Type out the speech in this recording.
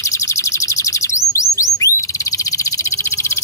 (no speech)